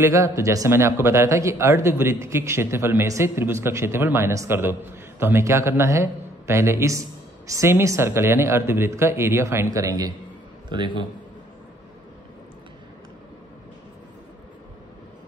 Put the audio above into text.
मिलेगा? तो जैसे मैंने आपको बताया था कि अर्धवृत्त के क्षेत्रफल में से त्रिभुज का क्षेत्रफल माइनस कर दो। तो हमें क्या करना है, पहले इस सेमी सर्कल यानी अर्धवृत्त का एरिया फाइंड करेंगे। तो देखो।